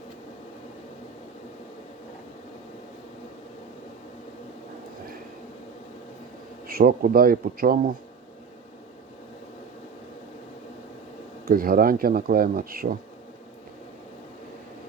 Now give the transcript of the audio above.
Що, куди і по чому? Якась гарантія наклеєна чи що?